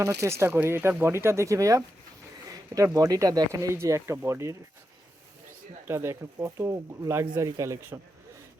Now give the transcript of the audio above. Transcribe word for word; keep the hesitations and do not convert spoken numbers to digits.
চেষ্টা করি। এটার বডিটা দেখি ভাইয়া, এটার বডিটা দেখেন, এই যে একটা বডির টা দেখেন কত লাক্সারি কালেকশন।